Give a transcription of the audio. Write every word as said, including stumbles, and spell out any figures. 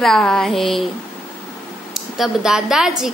रहा है। तब दादाजी।